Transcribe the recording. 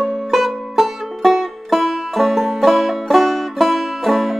(no speech)